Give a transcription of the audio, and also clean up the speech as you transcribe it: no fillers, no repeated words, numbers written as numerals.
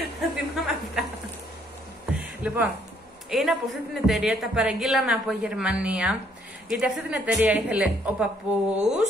Θα θυμάμαι αυτά. Λοιπόν, είναι από αυτή την εταιρεία, τα παραγγείλαμε από Γερμανία, γιατί αυτή την εταιρεία ήθελε ο παππούς.